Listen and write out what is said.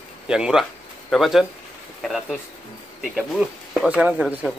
Yang murah. Berapa, John? 330. Oh, sekarang 330.